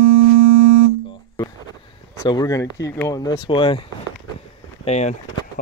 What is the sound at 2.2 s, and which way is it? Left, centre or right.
Speech, centre.